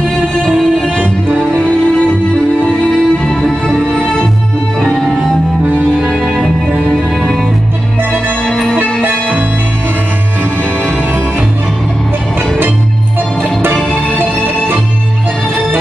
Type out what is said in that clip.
(no speech)